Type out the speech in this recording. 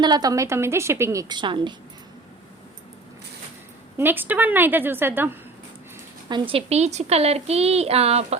199, shipping extra అండి. Next one అయితే చూసేద్దాం. మంచి పీచ్ కలర్కి.